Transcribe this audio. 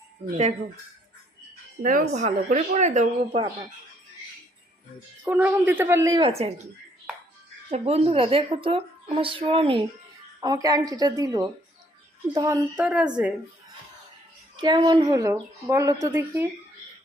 দেখো দেখো, ভালো করে পরে দাও গো বাবা, কোনো রকম দিতে পারলেই বাঁচে আর কি। তা বন্ধুরা দেখো তো, আমার স্বামী আমাকে আংটিটা দিল ধনতেরাসে, কেমন হলো বলো তো দেখি।